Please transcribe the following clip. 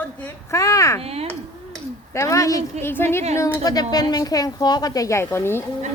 ค่ะ แต่ว่าอีกชนิดหนึ่งก็จะเป็นแมงแคงคอก็จะใหญ่กว่านี้